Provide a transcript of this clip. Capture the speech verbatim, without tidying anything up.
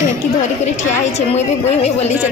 ଢେଙ୍କି ଧରିକରି ଠିଆ ହେଇଛେ, ମୁଇଁ ବି ବୋଇମି ବୋଲି।